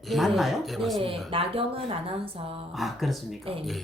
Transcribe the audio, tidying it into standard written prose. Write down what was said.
예, 맞나요? 예, 맞습니다. 네, 나경은 아나운서. 아, 그렇습니까? 네. 예.